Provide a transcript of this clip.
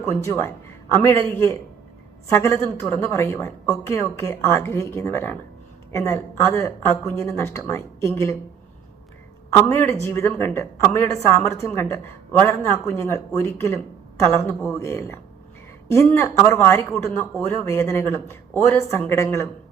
കൊഞ്ചുവാൻ, അമ്മയുടെ അരികെ സകലതും തുറന്നു പറയുവാൻ ഒക്കെ ഒക്കെ ആഗ്രഹിക്കുന്നവരാണ്. എന്നാൽ അത് ആ കുഞ്ഞിന് നഷ്ടമായി. എങ്കിലും അമ്മയുടെ ജീവിതം കണ്ട്, അമ്മയുടെ സാമർഥ്യം കണ്ട് വളർന്ന ആ കുഞ്ഞുങ്ങൾ ഒരിക്കലും തളർന്നു പോവുകയില്ല. ഇന്ന് അവർ വാരിക്കൂട്ടുന്ന ഓരോ വേദനകളും ഓരോ സങ്കടങ്ങളും.